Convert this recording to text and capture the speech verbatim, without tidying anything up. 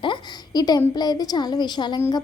ఈ టెంపుల్ అయితే చాలా విశాలంగా.